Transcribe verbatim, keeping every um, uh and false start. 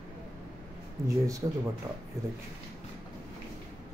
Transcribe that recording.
ये इसका दुपट्टा, ये देखिए।